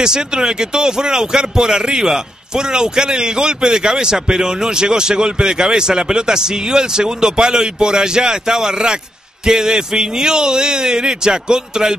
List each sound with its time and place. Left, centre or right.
0.0 s a man's voice: centre